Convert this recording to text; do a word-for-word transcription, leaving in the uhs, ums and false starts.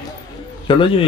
चलो जी।